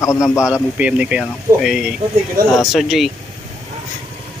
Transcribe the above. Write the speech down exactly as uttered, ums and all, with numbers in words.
Ako na lang bahala mag-P M din kay, ano, kay uh, Sir Jay.